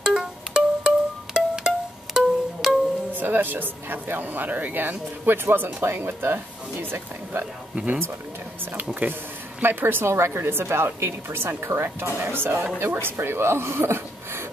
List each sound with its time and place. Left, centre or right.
0.0 s music: centre
2.1 s music: centre
3.1 s speech: right
7.7 s speech: right
9.6 s speech: right